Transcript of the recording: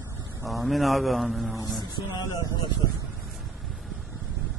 Amin abi, amin amin. Son hali arkadaşlar.